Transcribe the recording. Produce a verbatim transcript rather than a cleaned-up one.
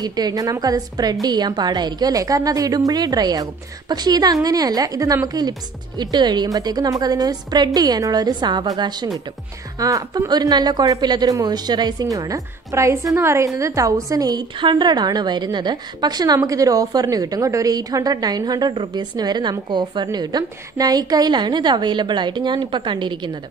ഇട്ട് കഴിഞ്ഞാൽ നമുക്കത് സ്പ്രെഡ് ചെയ്യാൻ പാടായിരിക്കും അല്ലേ, കാരണം അത് ഇടുമ്പോഴേ ഡ്രൈ ആകും. പക്ഷേ ഇതങ്ങനെയല്ല, ഇത് നമുക്ക് ലിപ്സ് ഇട്ട് കഴിയുമ്പോഴത്തേക്കും നമുക്കതിനൊരു സ്പ്രെഡ് ചെയ്യാനുള്ള ഒരു സാവകാശം കിട്ടും. അപ്പം ഒരു നല്ല കുഴപ്പമില്ലാത്തൊരു മോയ്സ്ചറൈസിങ്ങുമാണ്. പ്രൈസ് എന്ന് പറയുന്നത് thousand eight hundred ആണ് വരുന്നത്. പക്ഷെ നമുക്കിതൊരു ഓഫറിന് കിട്ടും കേട്ടോ. ഒരു eight hundred nine hundred റുപ്പീസിന് വരെ നമുക്ക് ഓഫറിന് കിട്ടും. നൈക്കയിലാണ് ഇത് അവൈലബിൾ ആയിട്ട് ഞാനിപ്പോൾ കണ്ടിരിക്കുന്നത്.